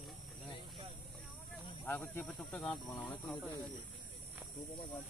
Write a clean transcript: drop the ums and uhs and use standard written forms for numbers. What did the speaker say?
আর চেপে টোপটা গাঁট বানা অনেক।